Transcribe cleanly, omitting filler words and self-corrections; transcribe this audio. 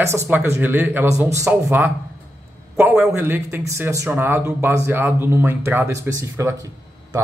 Essas placas de relé, elas vão salvar qual é o relé que tem que ser acionado baseado numa entrada específica daqui.